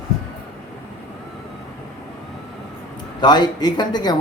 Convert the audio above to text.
তাই এখান থেকে।